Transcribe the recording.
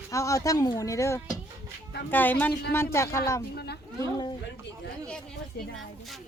เอาทั้งหมูนี่เด้อ ไก่มันจะคลำทิ้งเลย เสียดาย